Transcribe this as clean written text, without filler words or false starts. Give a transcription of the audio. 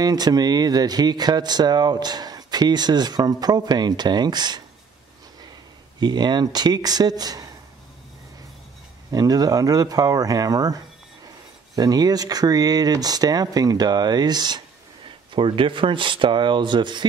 To me that he cuts out pieces from propane tanks. He antiques it under the power hammer. Then he has created stamping dies for different styles of